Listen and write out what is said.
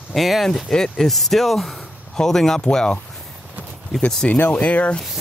And it is still holding up well. You could see no air.